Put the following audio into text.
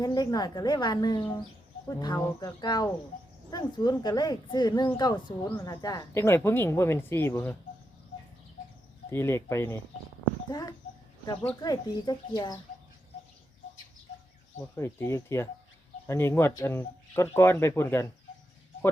เห็นเด็กน้อยก็เลยว่าหนึ่งผู้เฒ่าก็เก้าทั้งศูนย์ก็เลยซื้อ190นั่นล่ะจ้า เด็กน้อยผู้หญิงบ่แม่น4บ่เหรอตีเลขไปนี่ จักก็บ่เคยตีจักเกีย บ่เคยตีจักเที่ยอันนี้งวดอันก้อนๆไปพุ่นกัน